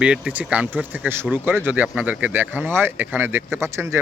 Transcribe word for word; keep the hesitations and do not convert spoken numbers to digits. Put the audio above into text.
BRTC counter থেকে শুরু করে যদি আপনাদেরকে দেখানো হয়, এখানে দেখতে পাচ্ছেন যে।